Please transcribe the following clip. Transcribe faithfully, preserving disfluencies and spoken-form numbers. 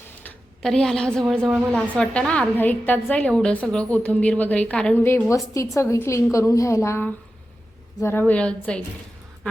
तर याला जवळजवळ मला असं वाटतं ना अर्धा एक तास जाईल एवढं सगळं कोथिंबीर वगैरे, कारण व्यवस्थित सगळी क्लीन करून घ्यायला जरा वेळच जाईल.